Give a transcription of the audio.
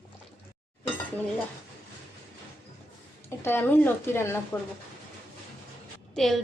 বিসমিল্লাহ। এটা আমি লতি রান্না করব। তেল।